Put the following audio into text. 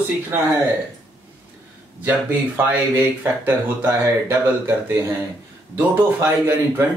सीखना है। जब भी 5 एक फैक्टर होता है डबल करते हैं, 2 तो 5 यानी 20।